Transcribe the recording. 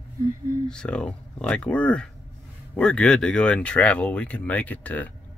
So, like, we're good to go ahead and travel. We can make it to